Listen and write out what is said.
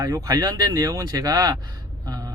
요 관련된 내용은 제가